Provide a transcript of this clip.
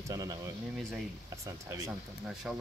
Kukutana na wewe. Mimi zaidi. Asante habibi. Asante. Na inshallah.